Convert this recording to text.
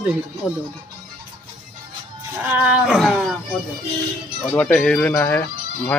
ओदे ओदे। ओद बाटे हीरोइन है।